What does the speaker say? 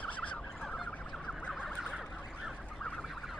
(no speech)